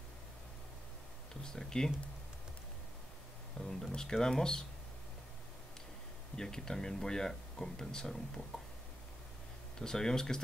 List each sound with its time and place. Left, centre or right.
1.4 s speech: centre
3.6 s speech: centre
6.3 s speech: centre
9.8 s speech: centre